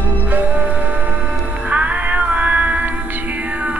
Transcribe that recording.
I want you.